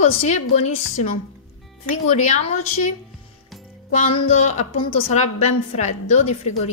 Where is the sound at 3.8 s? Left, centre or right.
Left.